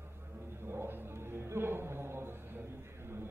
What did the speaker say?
Deux représentants de cette famille.